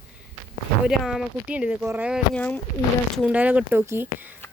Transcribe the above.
ഒരു ആമക്കുട്ടിയുണ്ട്. കുറേ ഞാൻ എന്താ ചൂണ്ടയിലൊക്കെ ഇട്ട് നോക്കി.